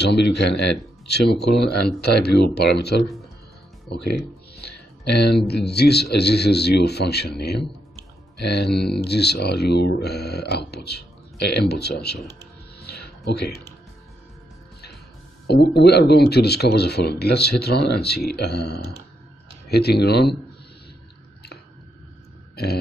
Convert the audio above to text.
Example, you can add semicolon and type your parameter. Okay, and this is your function name, and these are your outputs, inputs, I'm sorry. Okay, we are going to discover the following. Let's hit run and see. Hitting run.